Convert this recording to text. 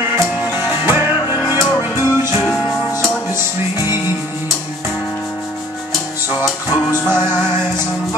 Wearing your illusions on your sleeve. So I close my eyes and